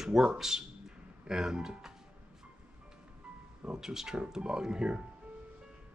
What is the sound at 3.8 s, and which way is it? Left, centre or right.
Speech, centre.